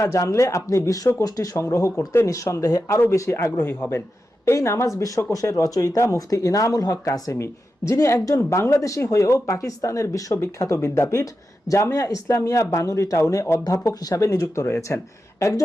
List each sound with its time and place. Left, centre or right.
0.0 s speech: left
1.6 s speech: left